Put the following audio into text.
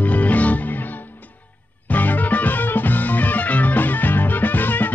(no speech)